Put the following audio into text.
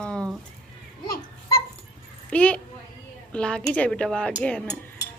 એ લાગી જાય બેટા, વાગે એને.